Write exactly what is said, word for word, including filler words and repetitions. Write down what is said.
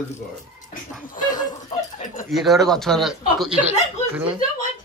ଇଏ ଗୋଟେ ଗଛ।